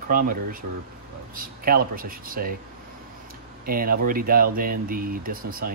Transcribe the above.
Micrometers, or calipers I should say, and I've already dialed in the distance I